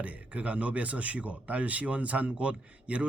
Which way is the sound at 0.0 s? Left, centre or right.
Right.